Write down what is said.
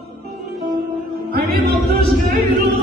Benim ateş.